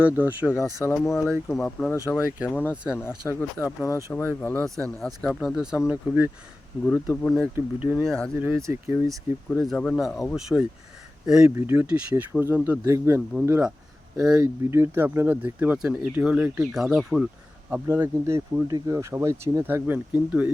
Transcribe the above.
দর্শক, আসসালামু আলাইকুম। আপনারা সবাই কেমন আছেন? আশা করছি আপনারা সবাই ভালো আছেন। আজকে আপনাদের সামনে খুবই গুরুত্বপূর্ণ একটি ভিডিও নিয়ে হাজির হয়েছি। কেউ স্কিপ করে যাবেন না, অবশ্যই এই ভিডিওটি শেষ পর্যন্ত দেখবেন। বন্ধুরা, এই ভিডিওতে আপনারা দেখতে পাচ্ছেন এটি হলো একটি গাঁদা ফুল। আপনারা কিন্তু এই ফুলটিকে সবাই চিনে থাকবেন, কিন্তু।